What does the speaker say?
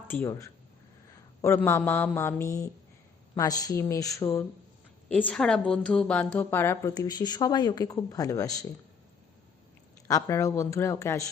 আত্মীয়র। ওর মামা, মামি, মাসি, মেসো, এছাড়া বন্ধু বান্ধব, পাড়া প্রতিবেশী সবাই ওকে খুব ভালোবাসে। আপনারাও বন্ধুরা ওকে।